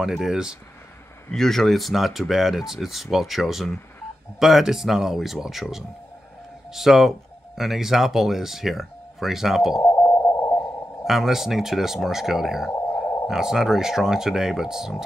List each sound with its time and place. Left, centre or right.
0.0 s speech: centre
1.3 s speech: centre
9.9 s sidetone: left
11.1 s speech: centre